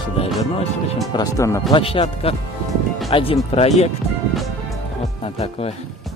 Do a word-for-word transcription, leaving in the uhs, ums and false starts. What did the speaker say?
Сюда вернусь. Очень просторная площадка. Один проект. Вот на такой.